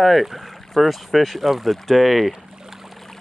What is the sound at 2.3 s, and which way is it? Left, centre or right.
Boat, centre.